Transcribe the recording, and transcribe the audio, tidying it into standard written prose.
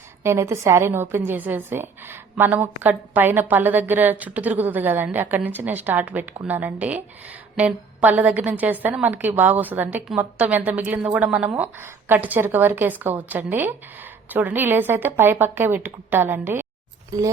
నేనైతే శారీని ఓపెన్ చేసేసి మనము పైన పళ్ళ దగ్గర చుట్టూ తిరుగుతుంది కదండి, అక్కడి నుంచి నేను స్టార్ట్ పెట్టుకున్నానండి. నేను పళ్ళ దగ్గర నుంచి వేస్తేనే మనకి బాగా వస్తుంది. అంటే మొత్తం ఎంత మిగిలిందో కూడా మనము కట్టు చెరుకు వరకు వేసుకోవచ్చండి. చూడండి, ఈ లేస్ అయితే పై పక్కే పెట్టుకుంటాలండి.